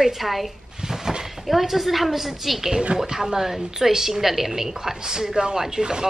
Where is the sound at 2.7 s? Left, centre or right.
Right.